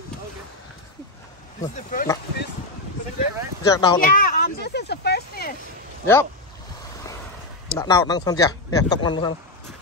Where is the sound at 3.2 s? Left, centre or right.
Centre.